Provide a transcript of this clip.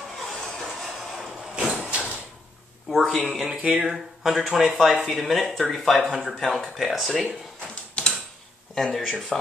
Working indicator, 125 feet a minute, 3,500 pound capacity. And there's your phone.